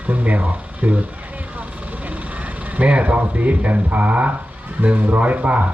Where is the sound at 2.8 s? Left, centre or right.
Right.